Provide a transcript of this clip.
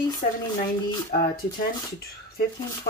70, 90, to 10, to 15, 20.